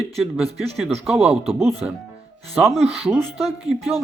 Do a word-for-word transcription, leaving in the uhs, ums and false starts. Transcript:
Jedźcie bezpiecznie do szkoły autobusem. Samych szóstek i piątek.